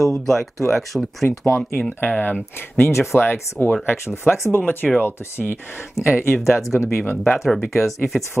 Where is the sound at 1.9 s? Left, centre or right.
Left.